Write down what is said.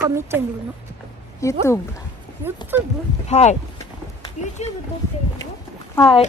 見てるの？ YouTube. YouTube? はい。 YouTube 撮ってるの？はい。